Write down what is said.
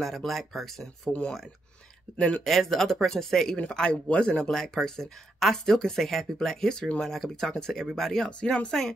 Not a black person, for one. Then, as the other person said, even if I wasn't a black person, I still can say Happy Black History Month. I could be talking to everybody else. You know what I'm saying?